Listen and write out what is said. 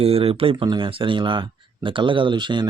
Reply பண்ணுங்கள், சரிங்களா? இந்த கள்ளக்காதல் விஷயம்.